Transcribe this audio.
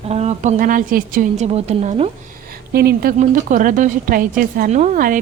పొంగనాలు చేసి చూపించబోతున్నాను. నేను ఇంతకుముందు కొర్ర దోశ ట్రై చేశాను. అది.